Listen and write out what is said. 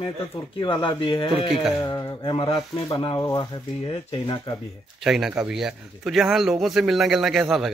में तो तुर्की वाला भी है, तुर्की का है, अमीरात में बना हुआ है भी है, चाइना का भी है। चाइना का भी है। तो जहाँ लोगों से मिलना गिलना कैसा लगा?